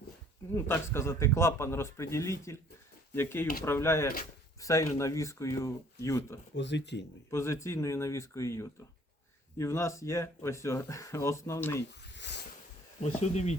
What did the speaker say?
Ну, так сказати, клапан-розподілитель, який управляє всею навіскою Юто. Позиційною. Позиційною навіскою Юто. І в нас є ось основний. Ось дивіться.